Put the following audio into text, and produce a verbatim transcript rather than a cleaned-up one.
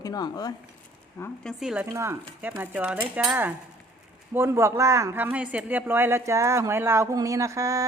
พี่น้องเอ้ย เอาจังซี่ละพี่น้องแคปหน้าจอเลยจ้า บนบวกล่างทำให้เสร็จเรียบร้อยแล้วจ้าหวยลาวพรุ่งนี้นะคะ